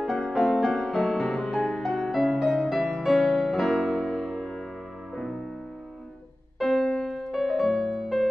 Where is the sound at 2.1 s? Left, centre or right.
Centre.